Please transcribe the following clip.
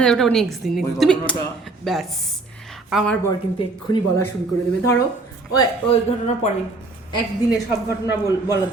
ওটা নেক্সট দিন। ওই তুমি ঘটনাটা। ব্যাস, আমার বর কিন্তু এক্ষুনি বলা শুরু করে দেবে। ধরো ওই ঘটনা পরে একদিনে সব ঘটনা বলা।